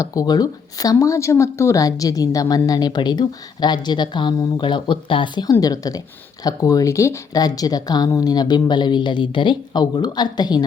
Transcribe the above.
ಹಕ್ಕುಗಳು ಸಮಾಜ ಮತ್ತು ರಾಜ್ಯದಿಂದ ಮನ್ನಣೆ ಪಡೆದು ರಾಜ್ಯದ ಕಾನೂನುಗಳ ಒತ್ತಾಸೆ ಹೊಂದಿರುತ್ತದೆ. ಹಕ್ಕುಗಳಿಗೆ ರಾಜ್ಯದ ಕಾನೂನಿನ ಬೆಂಬಲವಿಲ್ಲದಿದ್ದರೆ ಅವುಗಳು ಅರ್ಥಹೀನ.